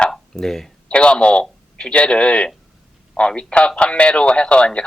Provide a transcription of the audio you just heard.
네. 제가 뭐 주제를 위탁 판매로 해서 이제.